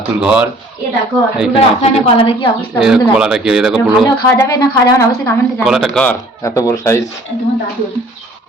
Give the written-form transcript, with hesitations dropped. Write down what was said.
ঘর। এ দেখো, এইখানে রাসায়নিক কলাটা কি অবস্থা বন্ধুরা। কলাটা কি, এই দেখো পুরো। ভালো খাওয়া যাবে না খাওয়া যাবে না অবশ্যই কমেন্টে জানাবে। কলাটা কার এত বড় সাইজ? তোমার দাদুর।